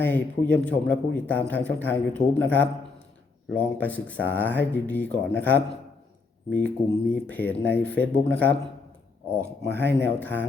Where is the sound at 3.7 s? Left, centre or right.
Centre.